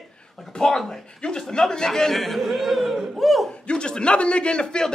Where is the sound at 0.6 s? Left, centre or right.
Centre.